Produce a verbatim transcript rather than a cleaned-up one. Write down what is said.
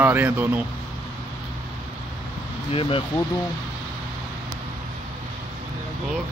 आ रहे हैं दोनों। ये मैं खुद हूँ।